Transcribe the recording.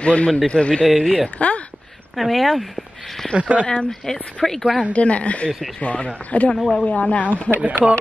One Monday for every day of the year. Ah, there we go. But it's pretty grand, isn't it? It's smart, isn't it? I don't know where we are now. Like the